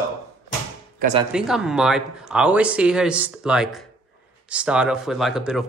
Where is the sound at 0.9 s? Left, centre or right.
Centre.